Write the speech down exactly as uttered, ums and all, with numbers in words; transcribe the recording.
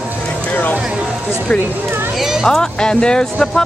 It's pretty. Oh, and there's the puppy.